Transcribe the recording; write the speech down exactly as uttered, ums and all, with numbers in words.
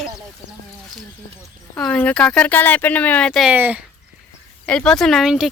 ఇంకా కాకరకాయలు అయిపోయినా మేమైతే వెళ్ళిపోతున్నాం ఇంటికి.